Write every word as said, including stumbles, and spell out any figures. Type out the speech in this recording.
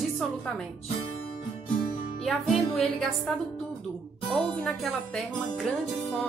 Dissolutamente. E havendo ele gastado tudo, houve naquela terra uma grande fome.